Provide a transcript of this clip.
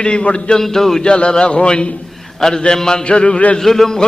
পর্যন্ত উজালা রাখইন। আর যে মানষর উপরে জুলুম।